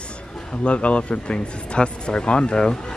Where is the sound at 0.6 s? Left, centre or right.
Left.